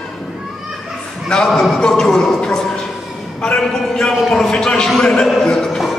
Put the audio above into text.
Now the book of Joel, the prophet. A re bukung ya moporofeta Joele. The prophet.